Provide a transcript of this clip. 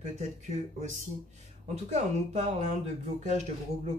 Peut-être que aussi. En tout cas, on nous parle, hein, de blocage, de gros blocages.